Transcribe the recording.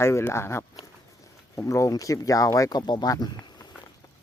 ช้เวลานะครับ ผมลงคลิปยาวไว้ก็ประมาณ